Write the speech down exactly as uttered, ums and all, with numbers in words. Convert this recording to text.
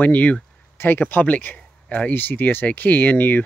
When you take a public uh, E C D S A key and you